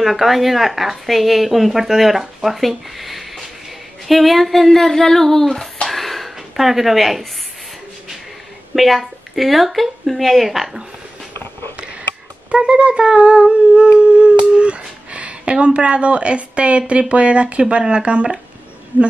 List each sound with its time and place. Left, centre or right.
0.0 s speech: centre
5.9 s a sound: centre
8.7 s speech: centre
12.4 s speech: right